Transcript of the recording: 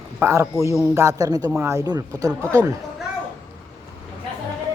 Paarko yung gutter nito mga idol, putol-putol.